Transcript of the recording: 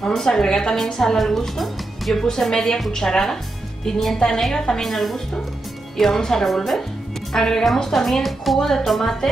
Vamos a agregar también sal al gusto. Yo puse media cucharada. Pimienta negra también al gusto. Y vamos a revolver. Agregamos también jugo de tomate.